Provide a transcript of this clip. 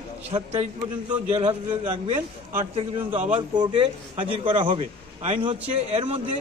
7 তারিখ পর্যন্ত জেল হাজতে রাখবেন, 8 তারিখ পর্যন্ত আবার কোর্টে হাজির করা হবে। আইন হচ্ছে এর মধ্যে।